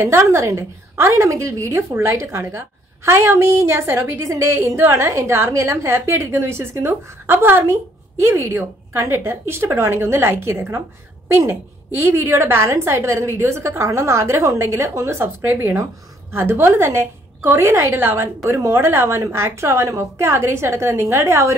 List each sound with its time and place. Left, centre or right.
0.0 s a woman's voice: right